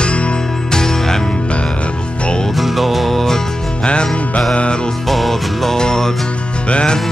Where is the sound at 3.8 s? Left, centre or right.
Left.